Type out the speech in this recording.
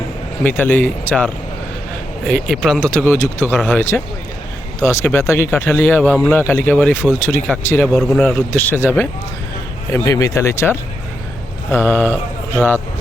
মিতালি 4 এই প্রান্ত থেকেও যুক্ত করা হয়েছে। তো আজকে বেতাগী, কাঠালিয়া, বামনা, কালিকাবাড়ি, ফুলছড়ি, কাকচিরা, বরগুনার উদ্দেশ্যে যাবে এমভি মিতালি 4। রাত